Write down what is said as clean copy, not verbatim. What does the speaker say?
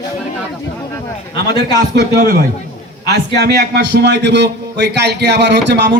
আমাদের কাজ করতে হবে ভাই। আজকে আমি এক মাস সময় দেব, ওই কালকে আবার হচ্ছে মামুন।